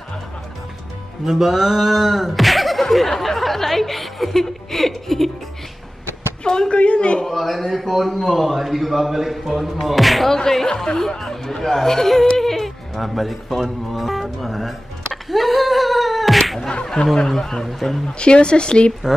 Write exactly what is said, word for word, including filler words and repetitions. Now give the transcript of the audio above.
Ano ba? Aray. Phone ko yun eh. Oh, akin na yung phone mo. Hindi ko babalik phone mo. Okay. Hindi ka. Babalik phone mo. Ano ha? Ano yung phone? Tell me. She was asleep.